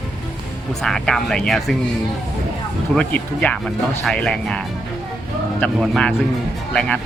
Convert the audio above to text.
อุตสาหกรรมอะไรเงี้ยซึ่ง ธุรกิจทุกอย่างมันต้องใช้แรงงาน จำนวนมาก ซึ่งแรงงาน